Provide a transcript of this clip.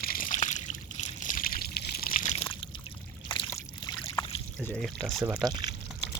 এই যে একটা আছে ভাটা।